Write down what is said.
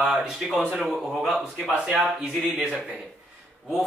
District council होगा उसके पास से आप इजीली ले सकते हैं। वो।